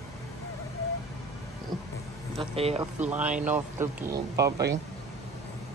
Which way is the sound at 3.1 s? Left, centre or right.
Centre.